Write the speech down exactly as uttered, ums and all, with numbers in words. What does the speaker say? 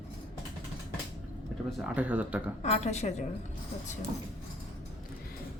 এটা প্রাইস আঠাশ হাজার টাকা। আঠাশ হাজার, আচ্ছা।